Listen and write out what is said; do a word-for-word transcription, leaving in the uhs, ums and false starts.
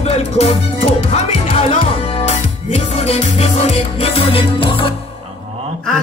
ول کن تو همین الان. می‌خونیم می‌خونیم می‌خونیم. آها.